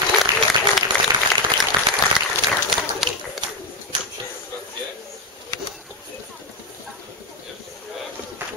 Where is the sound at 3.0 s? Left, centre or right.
Centre.